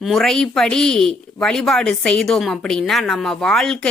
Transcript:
முறைப்படி வழிபாடு செய்தோம் அப்படின்னா நம்ம வாழ்க்கை.